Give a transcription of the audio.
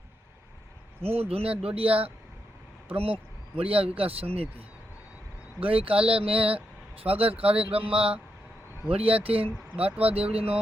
હું જુનેદ ડોડિયા, પ્રમુખ, વડિયા વિકાસ સમિતિ. ગઈકાલે મેં સ્વાગત કાર્યક્રમમાં વડિયાથી બાટવા દેવળીનો.